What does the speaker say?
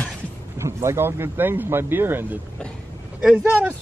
Like all good things, my beer ended. Is that a